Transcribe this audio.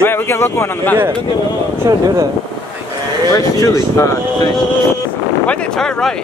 Wait, we can look one on the map. Yeah. Should do that. Where's Chile? Why did they turn right?